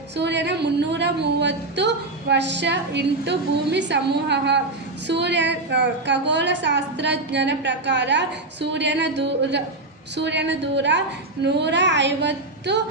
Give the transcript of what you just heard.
ಸೂರ್ಯನ 330 ವರ್ಷ ಇಂಟು ಭೂಮಿ ಸಮೂಹ. ಸೂರ್ಯ ಖಗೋಳಶಾಸ್ತ್ರಜ್ಞರ ಪ್ರಕಾರ ಸೂರ್ಯನ ದೂರ 150.